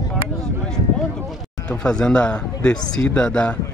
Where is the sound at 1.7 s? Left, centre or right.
Centre.